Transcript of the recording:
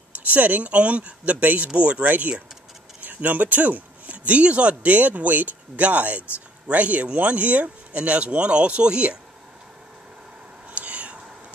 Setting on the baseboard right here. Number two, these are dead weight guides right here. One here, and there's one also here.